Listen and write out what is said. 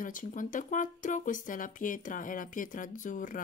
54, questa è la pietra azzurra.